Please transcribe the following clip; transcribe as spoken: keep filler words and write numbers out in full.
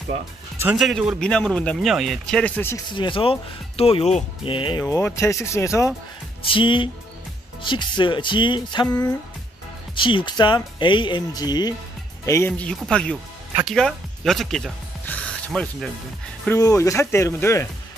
전 세계적으로 미남으로 본다면요, 예, 티알엑스 식스 중에서 또 요, 예, 요 티알엑스 식스 중에서 지 식스, 지 삼, 지 육십삼 에이엠지, 에이엠지 육 곱하기 육 바퀴가 여섯 개죠. 하, 정말 좋습니다, 여러분들. 그리고 이거 살 때 여러분들.